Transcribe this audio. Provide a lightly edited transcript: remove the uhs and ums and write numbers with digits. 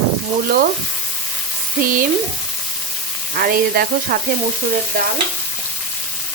মূলো, সিম, আর এই দেখো সাথে মসুরের ডাল।